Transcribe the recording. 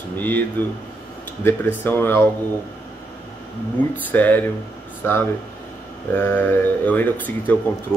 Assumido. Depressão é algo muito sério, sabe? Eu ainda consegui ter o controle.